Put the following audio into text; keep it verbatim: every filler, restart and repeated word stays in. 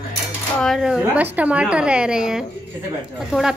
और बस टमाटर रह रहे हैं और थोड़ा।